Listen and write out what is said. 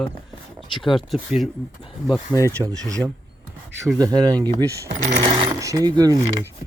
Çıkartıp bir bakmaya çalışacağım. Şurada herhangi bir şey görünmüyor.